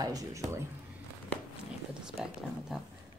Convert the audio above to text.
Usually. Let me put this back down without.